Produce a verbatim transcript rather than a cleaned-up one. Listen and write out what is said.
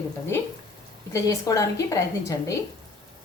ఉంటుంది. ఇట్లా చేసుకోవడానికి ప్రయత్నించండి.